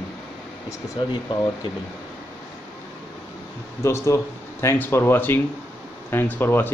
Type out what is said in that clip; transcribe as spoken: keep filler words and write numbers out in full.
इसके साथ ये पावर केबल। दोस्तों thanks for watching, thanks for watching.